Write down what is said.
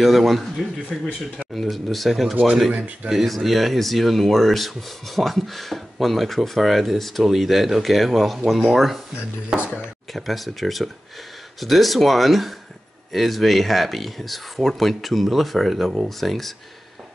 The other one. Do you think we should And the second one is, yeah, is even worse. One microfarad is totally dead. Okay, well, one more. Then do this guy. Capacitor. So this one is very happy. It's 4.2 millifarad of all things.